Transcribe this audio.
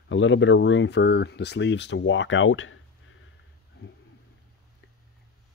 A little bit of room for the sleeves to walk out.